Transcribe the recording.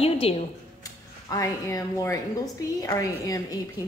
You do. I am Laura Ingalsbe. I am a painter.